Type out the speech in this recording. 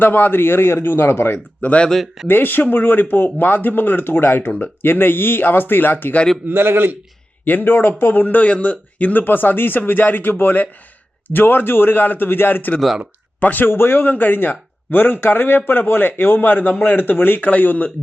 മാതിരി ഏറി എറിഞ്ഞു എന്നാണ് പറയുന്നത്. അതായത് ദേഷ്യം മുഴുവൻ ഇപ്പോൾ മാധ്യമങ്ങളെടുത്തുകൂടെ ആയിട്ടുണ്ട്. എന്നെ ഈ അവസ്ഥയിലാക്കി. കാര്യം ഇന്നലകളിൽ എന്നോടൊപ്പമുണ്ട് എന്ന് ഇന്നിപ്പോൾ സതീശൻ വിചാരിക്കും പോലെ ജോർജ് ഒരു കാലത്ത് വിചാരിച്ചിരുന്നതാണ്. പക്ഷെ ഉപയോഗം കഴിഞ്ഞ വെറും കറിവേപ്പില പോലെ യവന്മാർ നമ്മളെ എടുത്ത് വെളിക്കളയുമെന്ന്.